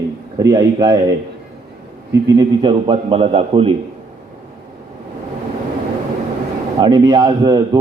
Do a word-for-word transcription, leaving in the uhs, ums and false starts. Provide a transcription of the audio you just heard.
खरी आई काय आहे ती तिने तिच्या रूपात मला दाखवली. आणि मी आज जो.